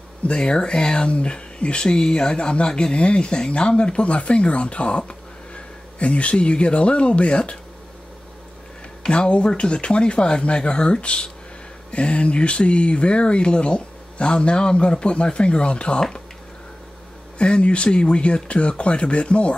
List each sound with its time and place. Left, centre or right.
0.2 s speech: left
9.0 s speech: centre
17.4 s speech: left